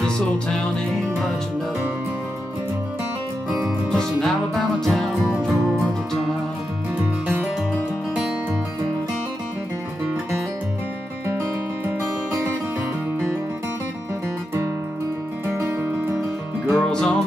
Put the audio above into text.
This old town ain't much of nothing, just an Alabama town on Georgia time. The girls on